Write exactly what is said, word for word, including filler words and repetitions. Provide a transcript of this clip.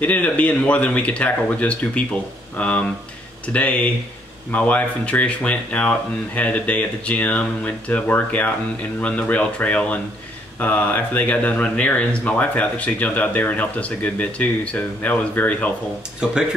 It ended up being more than we could tackle with just two people. Um, today, my wife and Trish went out and had a day at the gym and went to work out and, and run the rail trail. And uh, after they got done running errands, my wife actually jumped out there and helped us a good bit too. So that was very helpful. So picture.